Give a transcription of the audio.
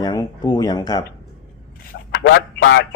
หยังปู่หยังครับ วัดป่า